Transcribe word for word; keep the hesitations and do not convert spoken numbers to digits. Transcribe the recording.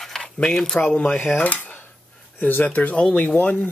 Main problem I have is that there's only one.